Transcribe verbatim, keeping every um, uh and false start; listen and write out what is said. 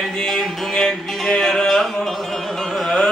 Geldim bu el bize yaramaz.